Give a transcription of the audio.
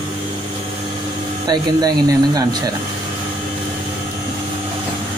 തയ്ക്കുന്നത് എങ്ങനെയാണെന്ന് കാണിച്ചു തരാം.